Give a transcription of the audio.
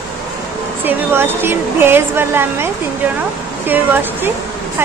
ସିଏ ବି ବସିଛି। ଭେଜ୍ ବାଲା ଆମେ ତିନି ଜଣ, ସିଏ ବି ବସିଛି।